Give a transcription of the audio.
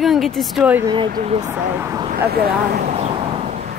You're gonna get destroyed when I do this side of the lawn.